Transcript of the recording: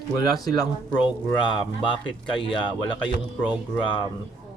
Wala silang program. Bakit kaya? Wala kayong program.